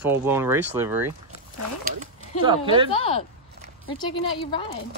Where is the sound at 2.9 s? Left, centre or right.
Centre.